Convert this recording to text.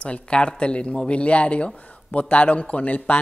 El cártel inmobiliario, votaron con el PAN.